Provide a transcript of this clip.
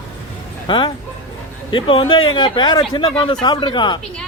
இப்போ வந்து எங்க பேர சின்ன குழந்தை சாப்பிட்டுருக்கான்.